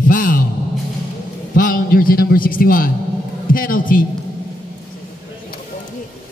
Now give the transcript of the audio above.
Foul. Foul on jersey number 61. Penalty.